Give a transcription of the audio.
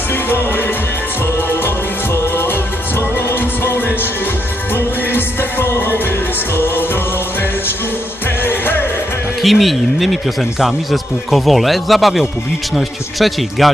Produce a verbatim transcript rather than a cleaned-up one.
Takimi i innymi piosenkami zespół Kowole zabawiał publiczność trzeciej gali.